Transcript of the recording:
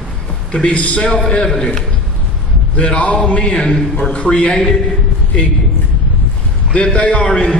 To be self-evident that all men are created equal, that they are